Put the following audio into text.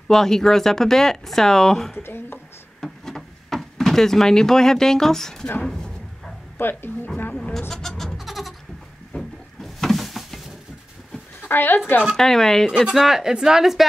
while he grows up a bit. So The dangles. Does my new boy have dangles? No, but that one does. All right, let's go. Anyway, it's not as bad.